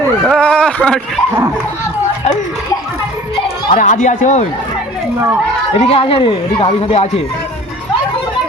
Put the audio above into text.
আরে আদি আছে ওই এদিকে আছে রে, এদিকে আদি সাথে আছে।